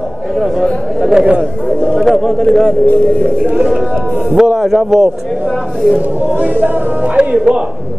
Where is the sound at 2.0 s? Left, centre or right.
Centre.